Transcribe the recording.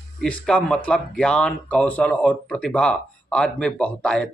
इसका मतलब ज्ञान, कौशल और प्रतिभा आदि में बहुतायत।